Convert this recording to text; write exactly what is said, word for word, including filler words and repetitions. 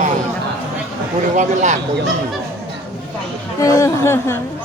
กูนึกว่าเป็นหลากโบยี่ เออ